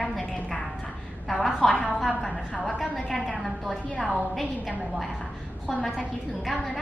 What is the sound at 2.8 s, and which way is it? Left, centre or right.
Speech, centre.